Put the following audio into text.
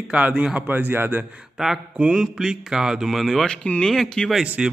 Complicado, hein, rapaziada? Tá complicado, mano. Eu acho que nem aqui vai ser.